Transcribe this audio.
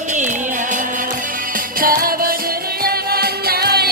이야. 재벌들을 향한 나의.